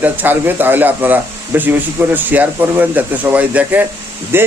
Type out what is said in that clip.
ছাড়বে, তাহলে আপনারা বেশি বেশি করে শেয়ার করবেন যাতে সবাই দেখে।